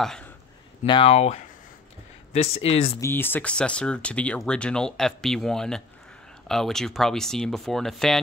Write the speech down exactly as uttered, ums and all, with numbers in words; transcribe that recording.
Now, this is the successor to the original F B one, uh, which you've probably seen before. Nathaniel.